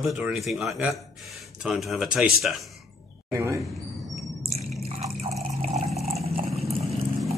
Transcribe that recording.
Or anything like that. Time to have a taster. Anyway.